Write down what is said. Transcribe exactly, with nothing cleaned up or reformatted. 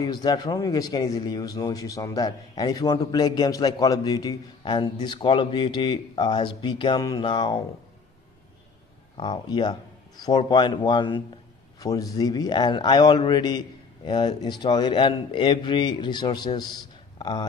Use that ROM, you guys can easily use, no issues on that. And if you want to play games like Call of Duty, and this Call of Duty uh, has become now uh, yeah four point one four G B, and I already uh, installed it, and every resources uh,